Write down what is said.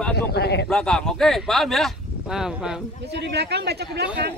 Bacok ke belakang, oke? Paham ya? Paham, paham. Musuh di belakang, bacok ke belakang.